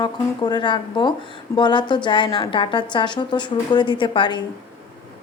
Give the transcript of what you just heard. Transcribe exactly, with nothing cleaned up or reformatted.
সংরক্ষণ করে রাখবো, বলা তো যায় না, ডাঁটার চাষও তো শুরু করে দিতে পারি।